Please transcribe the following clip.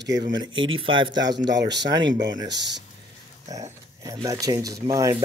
Gave him an $85,000 signing bonus, and that changed his mind.